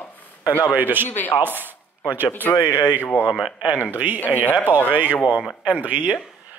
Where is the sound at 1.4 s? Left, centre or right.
Right.